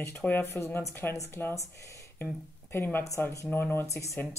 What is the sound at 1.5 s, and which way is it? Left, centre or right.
Speech, left.